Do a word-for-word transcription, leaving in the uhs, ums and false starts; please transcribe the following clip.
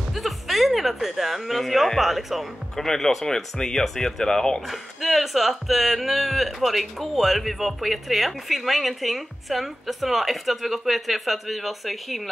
Du är så fin hela tiden, men alltså jag bara liksom. Kommer mina glasögon helt sneda, ser helt jävla Hans ut. Nu är det så att eh, nu var det igår vi var på E tre. Vi filmade ingenting sen resten av dagen efter att vi gått på E tre för att vi var så himla.